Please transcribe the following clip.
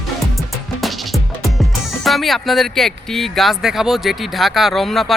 আমি আপনাদেরকে একটি গাছ দেখাবো যেটি ঢাকা রমনা।